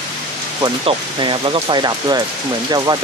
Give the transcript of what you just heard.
ฝนตกนะครับ แล้วก็ไฟดับด้วย เหมือนจะว่า